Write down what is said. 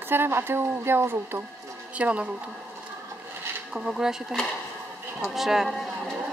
Serem, a tył biało-żółtą. Zielono-żółtą. Tylko w ogóle się ten... Dobrze.